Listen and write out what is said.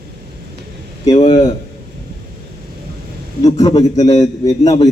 केवळ दुःख बघितलेलं आहे, वेदना बघितल्या.